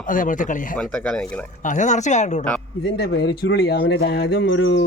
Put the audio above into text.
അതെ, മണിത്തക്കാളി. മണിത്തക്കാളി നിൽക്കുന്നത്. അത് നിറച്ച് കായുണ്ട് കേട്ടോ. ഇതിന്റെ പേര് ചുരുളി. അവനെ ഇതും ഒരു